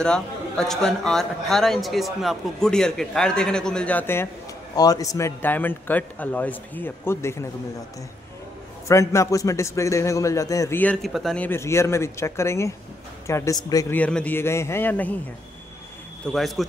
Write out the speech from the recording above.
55 R 18 inch के इसमें आपको गुड ईयर के टायर देखने को मिल जाते हैं और इसमें diamond cut alloys भी आपको देखने को मिल जाते हैं। फ्रंट में आपको इसमें डिस्क ब्रेक देखने को मिल जाते हैं। रियर की पता नहीं, अभी रियर में भी चेक करेंगे क्या disc brake rear में दिए गए हैं या नहीं है। तो गाइस कुछ।